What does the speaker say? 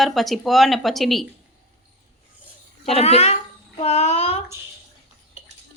પછી પ અને પછી ડી. ચલો. પ.